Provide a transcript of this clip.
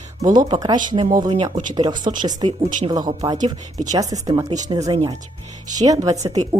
Було покращене мовлення у 406 учнів логопедів під час систематичних занять. Ще 20